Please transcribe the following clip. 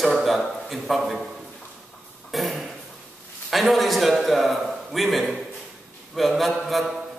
Observed that in public. I noticed that women, well, not